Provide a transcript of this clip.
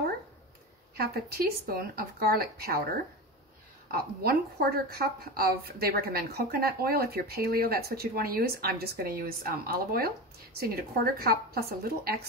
Half a teaspoon of garlic powder, 1/4 cup of, they recommend coconut oil. If you're paleo, that's what you'd want to use. I'm just going to use olive oil. So you need a quarter cup plus a little extra.